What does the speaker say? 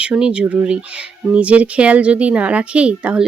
ভীষণই জরুরি। নিজের খেয়াল যদি না রাখি তাহলে।